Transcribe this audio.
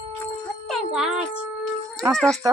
একটা গাছ। আস্তে আস্তে।